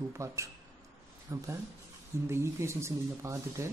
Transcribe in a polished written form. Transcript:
Two part. அப்போ இந்த equations நீங்கள் பார்த்துட்டு.